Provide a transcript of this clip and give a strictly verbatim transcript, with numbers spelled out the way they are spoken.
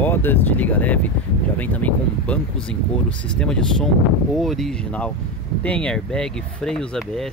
Rodas de liga leve, já vem também com bancos em couro, sistema de som original, tem airbag, freios A B S.